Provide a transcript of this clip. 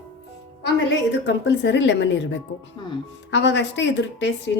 ಆಮೇಲೆ ಇದು compulsory lemon ಇರಬೇಕು. ಅವಾಗಷ್ಟೇ ಇದ್ರ ಟೇಸ್ಟ್.